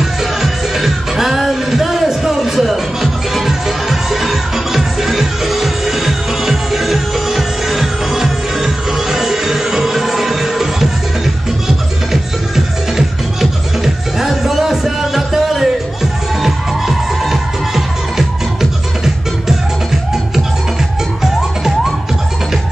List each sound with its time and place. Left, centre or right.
0.0 s music: centre